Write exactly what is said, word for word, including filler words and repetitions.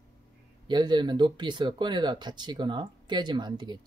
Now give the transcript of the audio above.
예를 들면 높이서 꺼내다 다치거나 깨지면 안 되겠죠.